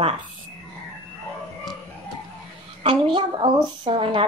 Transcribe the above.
And we have also another